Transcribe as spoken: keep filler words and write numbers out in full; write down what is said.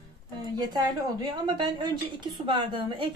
yeterli oluyor. Ama ben önce iki su bardağımı